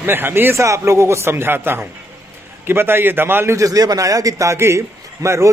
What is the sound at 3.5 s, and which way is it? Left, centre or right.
A man's voice, right.